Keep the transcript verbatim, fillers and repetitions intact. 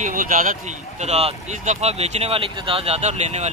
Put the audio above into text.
वो ज़्यादा थी तादाद, इस दफ़ा बेचने वाले की तादाद ज़्यादा और लेने वाले।